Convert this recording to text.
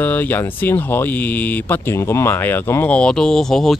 人先可以不斷咁買啊。咁我都好好。